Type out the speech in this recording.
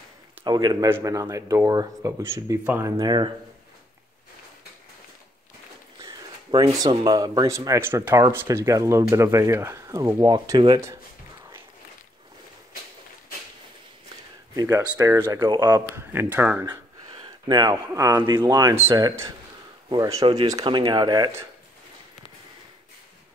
I will get a measurement on that door, but we should be fine there. Bring some extra tarps because you got a little bit of a walk to it. You've got stairs that go up and turn. Now on the line set where I showed you is coming out at,